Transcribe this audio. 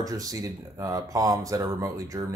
Seeded palms that are remotely germinated.